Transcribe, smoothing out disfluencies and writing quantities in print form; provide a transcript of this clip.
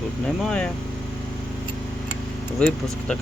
Тут немає. Випуск так.